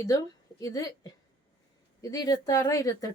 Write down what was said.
ഇത് 26, 28.